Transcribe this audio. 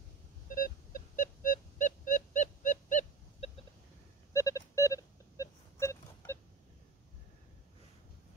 (no speech)